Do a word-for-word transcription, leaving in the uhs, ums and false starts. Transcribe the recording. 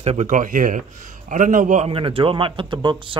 That we got here. I don't know what I'm gonna do. I might put the books